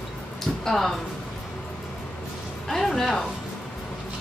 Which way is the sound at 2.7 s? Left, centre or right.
Centre.